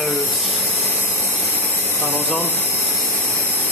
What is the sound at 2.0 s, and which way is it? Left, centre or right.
Speech, left.